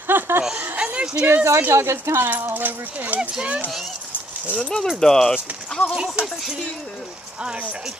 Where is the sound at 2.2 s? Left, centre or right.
Right.